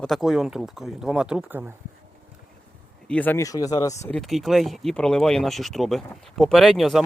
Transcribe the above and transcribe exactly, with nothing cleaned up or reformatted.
Отакою он трубкою, двома трубками. І замішує зараз рідкий клей і проливає наші штроби. Попередньо.